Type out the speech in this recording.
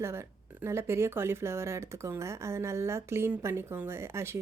நல்லா பெரிய காலிஃப்ளவராக எடுத்துக்கோங்க. அதை நல்லா க்ளீன் பண்ணிக்கோங்க. ஆஸ்.